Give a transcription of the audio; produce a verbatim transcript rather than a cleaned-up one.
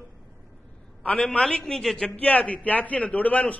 અને માલિકની જે જગ્યા હતી ત્યાંથી એને દોડવાનું.